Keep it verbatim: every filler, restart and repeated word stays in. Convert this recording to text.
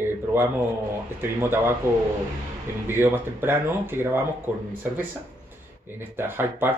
Probamos este mismo tabaco en un video más temprano que grabamos con cerveza en esta Hyde Park.